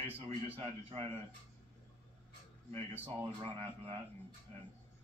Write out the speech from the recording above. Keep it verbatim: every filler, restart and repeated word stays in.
So we just had to try to make a solid run after that, and, and.